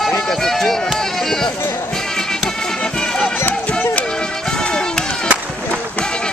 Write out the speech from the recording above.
Brinca su tierra.